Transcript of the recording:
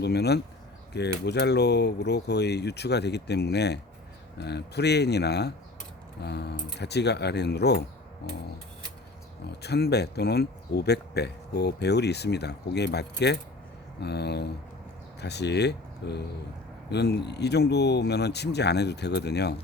정도면은 모잘록으로 거의 유추가 되기 때문에 프리엔이나 다치가린으로 1000배 또는 500배 그 배율이 있습니다. 거기에 맞게 다시 이건 이 정도면은 침지 안 해도 되거든요.